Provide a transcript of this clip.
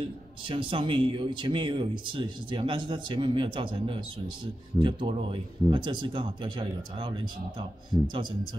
像上面前面也有一次是这样，但是它前面没有造成那个损失，就堕落而已。那这次刚好掉下来，有砸到人行道，造成车。